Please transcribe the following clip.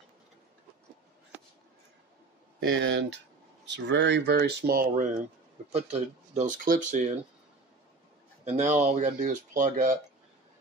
And it's a very, very small room. We put those clips in, and now all we got to do is plug up.